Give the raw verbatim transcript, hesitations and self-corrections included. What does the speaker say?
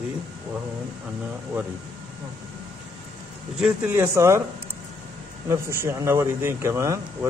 وهون عندنا وريد. جهة اليسار نفس الشيء، عندنا وريدين كمان.